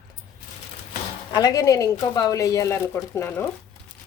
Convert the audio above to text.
అలాగే నేను ఇంకో బౌల్ వేయాలనుకుంటున్నాను.